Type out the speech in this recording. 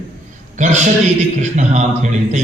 ಕರ್ಷತಿ ಇತಿ ಕೃಷ್ಣ ಅಂತ ಹೇಳಿ ಅಂತ.